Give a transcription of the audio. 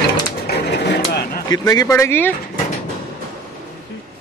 कितने की पड़ेगी ये?